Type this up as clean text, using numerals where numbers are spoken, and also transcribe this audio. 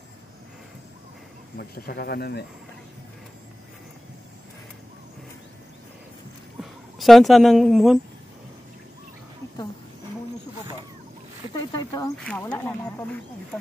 Magsasaka ka na, me. Saan ang muhon? Ito. Ito. Nawala na na.